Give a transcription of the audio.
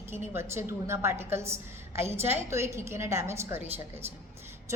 કીકીની વચ્ચે ધૂળના પાર્ટિકલ્સ આવી જાય તો એ કીકીને ડેમેજ કરી શકે છે. જો.